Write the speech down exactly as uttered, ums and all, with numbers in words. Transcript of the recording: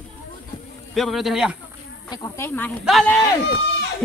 Piedra, papel o tijera ya. Te corté, maje. ¡Dale!